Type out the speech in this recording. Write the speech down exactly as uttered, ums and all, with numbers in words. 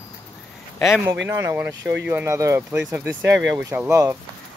And moving on, I wanna show you another place of this area, which I love.